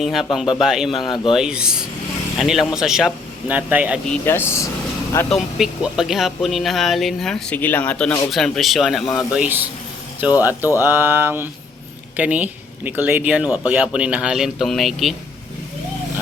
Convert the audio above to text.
Ha, pang babae mga guys. Ani lang mo sa shop, natay Adidas. Atong pick wa paghapon ni nahalin ha. Sige lang, ato nang ubsan presyo ana mga guys. So ato ang kani Nickelodeon, wa paghapon ni nahalin tong Nike.